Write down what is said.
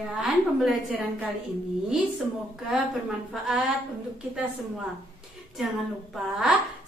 Dan pembelajaran kali ini semoga bermanfaat untuk kita semua. Jangan lupa.